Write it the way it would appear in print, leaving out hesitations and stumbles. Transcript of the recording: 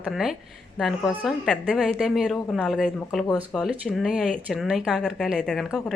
దానికోసం పెద్దవి అయితే మీరు ఒక 4-5 ముక్కలు కోసుకోవాలి. చిన్న కాకరకాయలు అయితే కనుక ఒక